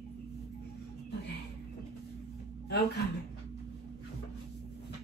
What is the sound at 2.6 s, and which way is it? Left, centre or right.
Speech, left.